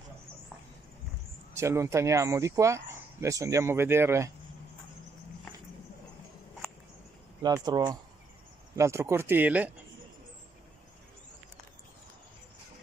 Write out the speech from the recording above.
Ci allontaniamo di qua, adesso andiamo a vedere l'altro cortile.